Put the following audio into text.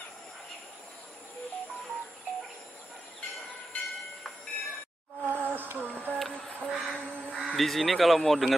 Di sini kalau mau dengar